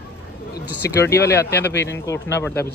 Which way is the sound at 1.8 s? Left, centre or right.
Centre.